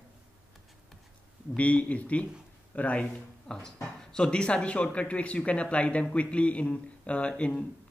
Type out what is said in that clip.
B is the right answer. So these are the shortcut tricks. You can apply them quickly in